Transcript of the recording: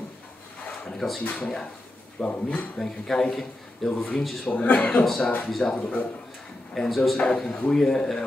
En ik had zoiets van, ja, waarom niet? Ben ik gaan kijken. Heel veel vriendjes van mijn klas zaten, die zaten erop. En zo is het eigenlijk gaan groeien.